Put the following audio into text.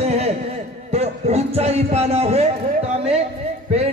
हैं। तो ऊंचाई पाना हो तो हमें पेड़।